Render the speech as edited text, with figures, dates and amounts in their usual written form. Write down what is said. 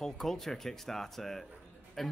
Pulp Culture Kickstarter.